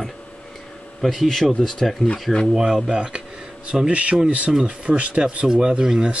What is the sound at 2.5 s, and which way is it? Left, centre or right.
Speech, centre.